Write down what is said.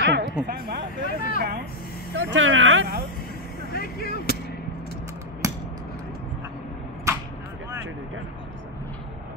Time out. That doesn't count. No time out. Thank you. Turn it again.